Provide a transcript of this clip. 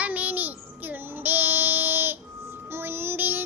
എനിക്കുണ്ടേ. മുൻപിൽ.